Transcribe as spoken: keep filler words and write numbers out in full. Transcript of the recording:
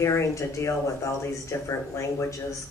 Hearing to deal with all these different languages.